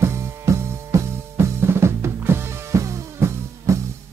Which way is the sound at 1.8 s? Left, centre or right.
Right.